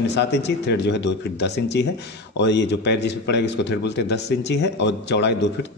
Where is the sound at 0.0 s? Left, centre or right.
Left.